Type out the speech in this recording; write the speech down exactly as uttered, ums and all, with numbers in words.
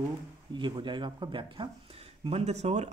ये हो जाएगा आपका व्याख्या। मंदसौर।